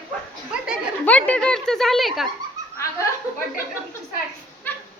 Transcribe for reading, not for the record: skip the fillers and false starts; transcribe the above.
Birthday गर्लचं झालंय का? Birthday गर्लची sari.